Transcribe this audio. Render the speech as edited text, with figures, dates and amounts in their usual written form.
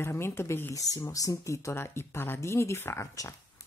Veramente bellissimo, si intitola I Paladini di Francia.